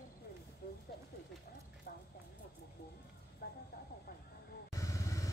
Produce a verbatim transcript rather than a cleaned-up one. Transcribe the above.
Tuyên truyền hướng dẫn sử dụng app báo cháy một một bốn và theo dõi tài khoản Zalo.